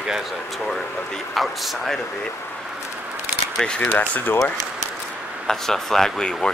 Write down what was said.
You guys a tour of the outside of it. Basically, that's the door. That's the flag we